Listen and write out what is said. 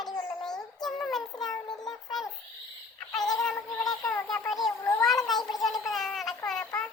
അടി കൊള്ളുന്നത്? എനിക്കൊന്നും മനസ്സിലാവുന്നില്ല ഫ്രണ്ട്സ്. അപ്പോഴത്തേക്ക് നമുക്ക് ഇവിടെയൊക്കെ നോക്കി. അപ്പോൾ ഒരു ഗ്ലൂവാളും കൈ പിടിച്ചോണ്ട് ഇപ്പൊ നടക്കുവാണ്. അപ്പൊ.